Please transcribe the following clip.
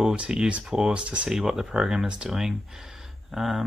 To use pause to see what the program is doing.